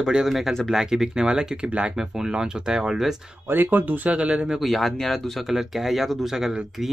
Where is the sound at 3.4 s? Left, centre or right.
Right.